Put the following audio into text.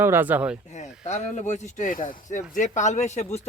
রাজা হয়। হ্যাঁ, তার হলো বৈশিষ্ট্য এটা, যে পালবে সে বুঝতে।